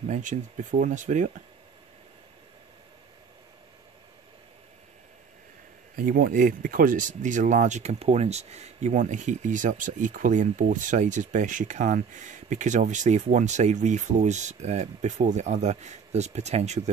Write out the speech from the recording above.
Mentioned before in this video. And you want to, because these are larger components, you want to heat these up equally on both sides as best you can, because obviously if one side reflows before the other, there's potential